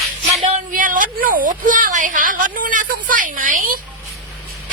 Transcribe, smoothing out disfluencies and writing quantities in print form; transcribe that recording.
มาเดินเวียนรถหนูเพื่ออะไรคะ รถหนูน่าสงสัยไหม